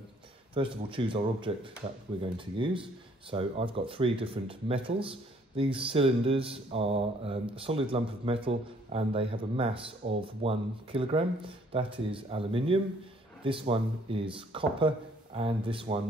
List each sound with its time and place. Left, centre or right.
0.6 s speech: centre